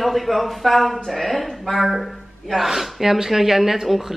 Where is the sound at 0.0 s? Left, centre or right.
Centre.